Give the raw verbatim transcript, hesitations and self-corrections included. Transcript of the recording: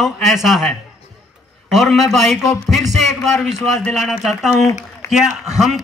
ऐसा है। और मैं भाई को फिर से एक बार विश्वास दिलाना चाहता हूं कि हम।